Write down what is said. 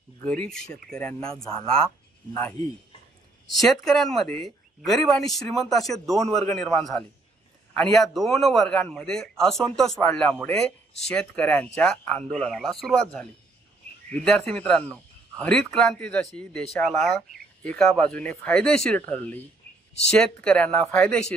गरीब शेतकऱ्यांना झाला नाही. शेतकऱ्यांमध्ये गरीब आणि श्रीमंत असे दोन वर्ग निर्माण झाले आणि या दोन वर्गांमध्ये असंतोष वाढल्यामुळे शेतकऱ्यांच्या आंदोलनाला सुरुवात झाली. विद्यार्थी मित्रांनो, हरित क्रांती जशी देशाला एका बाजूने फायदेशीर ठरली, शेतकऱ्यांना फायदेशीर.